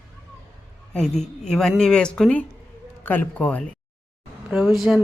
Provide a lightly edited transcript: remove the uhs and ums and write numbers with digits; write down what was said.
ఇది ఇవన్నీ వేసుకుని కలుపుకోవాలి. ప్రొవిజన్.